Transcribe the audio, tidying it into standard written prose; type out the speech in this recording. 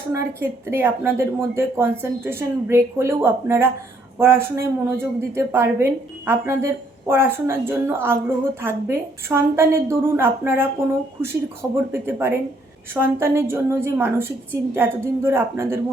পড়াশোনার ক্ষেত্রে আপনাদের মধ্যে কনসেন্ট্রেশন ব্রেক হলেও আপনারা পড়াশোনায় মনোযোগ দিতে পারবেন। আপনাদের পড়াশোনার জন্য আগ্রহ থাকবে। সন্তানের দরুন আপনারা কোনো খুশির খবর পেতে পারেন। সন্তানের জন্য যে মানসিক চিন্তা এতদিন ধরে আপনাদের